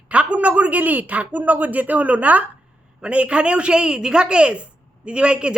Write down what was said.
ঠাকুরনগর গেলি, ঠাকুরনগর যেতে হলো না, মানে এখানেও সেই দীঘা কেস, দিদিভাইকে।